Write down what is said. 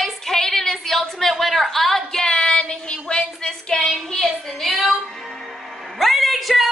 Caden is the ultimate winner again. He wins this game. He is the new reigning champion.